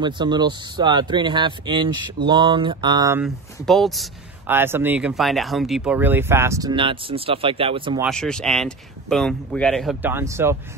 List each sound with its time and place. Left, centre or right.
0.0 s speech: centre
8.0 s speech: centre